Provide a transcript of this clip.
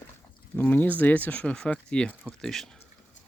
Ну, мені здається, що ефект є фактично.